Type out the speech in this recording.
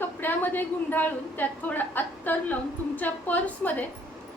कपड्यामध्ये गुंडाळून त्यात थोडं अत्तर लावून तुमच्या पर्समध्ये.